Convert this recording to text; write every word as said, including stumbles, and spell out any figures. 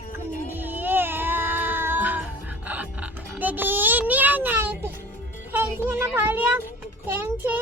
คนเดียว ดีๆเนี่ยไง เพลงที่นภาเรียกเพลงที่